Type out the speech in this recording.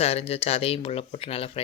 அரிஞ்சு வச்சு அதையும் உள்ளே போட்டு நல்லா ஃப்ரை.